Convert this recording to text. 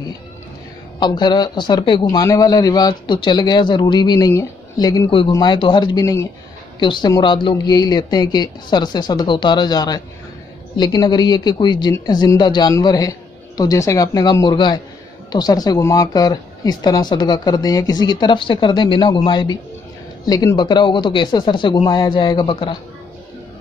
अब घर सर पे घुमाने वाला रिवाज तो चल गया, ज़रूरी भी नहीं है, लेकिन कोई घुमाए तो हर्ज भी नहीं है कि उससे मुराद लोग यही लेते हैं कि सर से सदका उतारा जा रहा है। लेकिन अगर ये कि कोई ज़िंदा जानवर है, तो जैसे कि आपने कहा मुर्गा है, तो सर से घुमा कर इस तरह सदका कर दें या किसी की तरफ से कर दें बिना घुमाए भी। लेकिन बकरा होगा तो कैसे सर से घुमाया जाएगा बकरा?